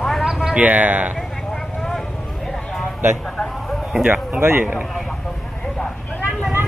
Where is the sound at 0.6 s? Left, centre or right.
Right.